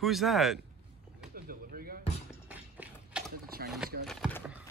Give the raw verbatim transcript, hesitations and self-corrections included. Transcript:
Who's that? Is that the delivery guy? Is that the Chinese guy?